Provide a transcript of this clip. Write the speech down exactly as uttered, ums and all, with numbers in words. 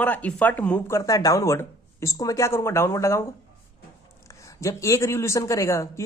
हमारा effort move करता है डाउनवर्ड, इसको मैं क्या करूंगा, डाउनवर्ड लगाऊंगा। जब एक रिवोल्यूशन करेगा तो।